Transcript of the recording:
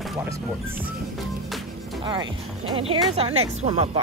Water sports. All right, and here's our next swim up bar.